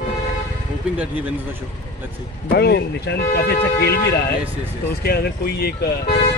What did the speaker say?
Hoping that he wins the show. Let's see. Nishant काफी अच्छा खेल भी रहा है। Yes. तो उसके अगर कोई एक।